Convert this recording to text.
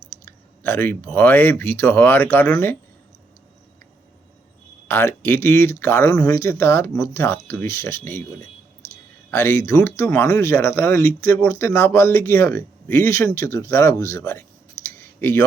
তার ওই ভয়ে ভীত হওয়ার কারণে, আর এটির কারণ হয়েছে তার মধ্যে আত্মবিশ্বাস নেই বলে। আর এই ধূর্ত মানুষ যারা, তারা লিখতে পড়তে না পারলে কি হবে, ভীষণ চতুর, তারা বুঝতে পারে। এই।